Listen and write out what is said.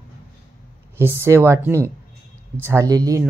हिस्सेवाटणी झालेली.